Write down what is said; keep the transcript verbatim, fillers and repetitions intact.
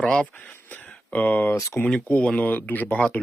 Е, Скомуніковано дуже багато.